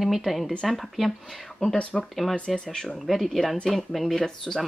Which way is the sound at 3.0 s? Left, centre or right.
Centre.